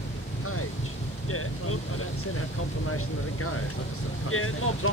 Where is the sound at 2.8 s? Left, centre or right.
Left.